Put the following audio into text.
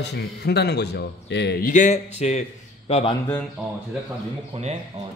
한다는 거죠. 예, 이게 제가 만든 제작한 리모컨의.